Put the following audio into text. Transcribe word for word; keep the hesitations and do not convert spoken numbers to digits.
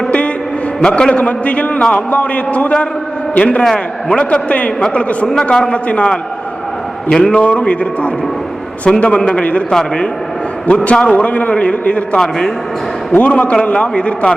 மக்களுக்கு மத்தியில் நான் அல்லாஹ்வுடைய தூதர் என்ற முழக்கத்தை மக்களுக்கு சொன்ன காரணத்தினால் எல்லோரும் எதிர்த்தார்கள். சொந்த பந்தங்கள் எதிர்த்தார்கள், உற்றார் உறவினர்கள் எதிர்த்தார்கள், ஊர் மக்கள் எல்லாம் எதிர்த்தார்கள்.